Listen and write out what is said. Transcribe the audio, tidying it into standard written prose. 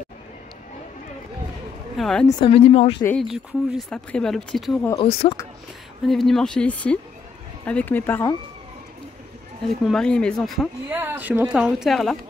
Alors là, nous sommes venus manger, du coup, juste après le petit tour au souk, on est venu manger ici avec mes parents, avec mon mari et mes enfants. Je suis montée en hauteur là.